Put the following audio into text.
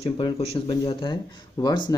Important question बन जाता है। वर्ष।